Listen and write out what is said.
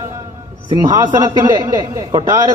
സിംഹാസനത്തിന്റെ കൊട്ടാര.